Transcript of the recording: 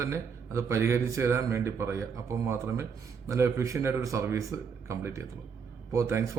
തന്നെ അത് പരിഹരിച്ച് തരാൻ വേണ്ടി പറയുക. അപ്പം മാത്രമേ നല്ല എഫിഷ്യന്റ് ആയിട്ടൊരു സർവീസ് കംപ്ലീറ്റ് ചെയ്യത്തുള്ളൂ. അപ്പോൾ thanks.